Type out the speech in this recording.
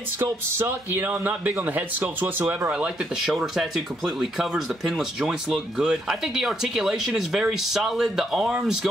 Sculpts suck. You know, I'm not big on the head sculpts whatsoever. I like that the shoulder tattoo completely covers. The pinless joints look good. I think the articulation is very solid. The arms